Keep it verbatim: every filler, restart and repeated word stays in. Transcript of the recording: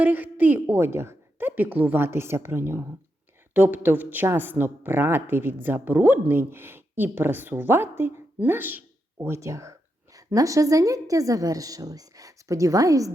Берегти одяг та піклуватися про нього. Тобто вчасно прати від забруднень і прасувати наш одяг. Наше заняття завершилось. Сподіваюсь,